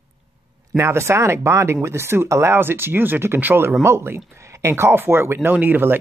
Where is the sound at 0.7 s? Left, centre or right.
Right.